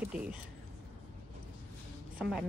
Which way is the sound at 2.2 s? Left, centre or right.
Centre.